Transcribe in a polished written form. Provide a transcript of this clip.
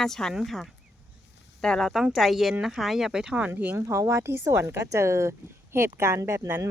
ชั้นค่ะ แต่เราต้องใจเย็นนะคะ อย่าไปถอนทิ้ง เพราะว่าที่สวนก็เจอเหตุการณ์แบบนั้น